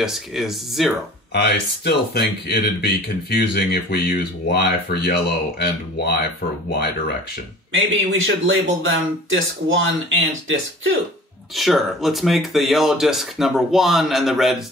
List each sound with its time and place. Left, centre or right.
0.0 s speech: centre
1.3 s speech: left
7.7 s speech: right
11.5 s speech: centre